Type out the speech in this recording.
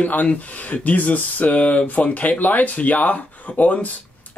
An dieses von Capelight, ja, und